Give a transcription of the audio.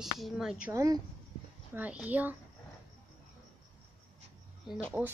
This is my drum right here. And also.